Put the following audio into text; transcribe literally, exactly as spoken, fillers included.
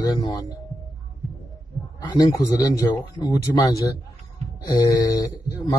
Wona aningikhuzeleni nje wona ukuthi manje eh.